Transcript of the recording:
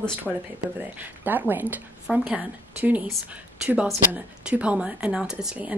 This toilet paper over there, that went from Cannes to Nice to Barcelona to Palma and now to Italy. And